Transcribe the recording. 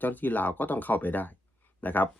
จ้าหน้าที่ลาวก็ต้องเข้าไปได้ นะครับ